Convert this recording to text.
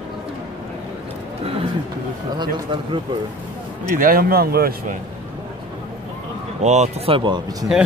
나도 그럴걸. 솔직히 내가 현명한 거야, 씨발. 와, 턱살 봐, 미친.